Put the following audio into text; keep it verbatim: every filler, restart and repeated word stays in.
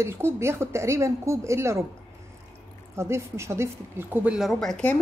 الكوب بياخد تقريبا كوب الا ربع. هضيف مش هضيف الكوب الا ربع كامل.